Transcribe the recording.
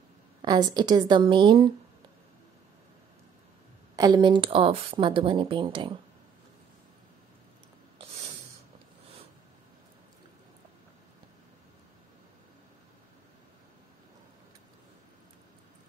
as it is the main element of Madhubani painting.